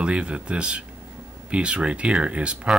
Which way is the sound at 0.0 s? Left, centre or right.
Centre.